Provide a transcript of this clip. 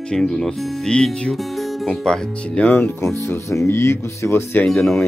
Curtindo o nosso vídeo, compartilhando com seus amigos. Se você ainda não é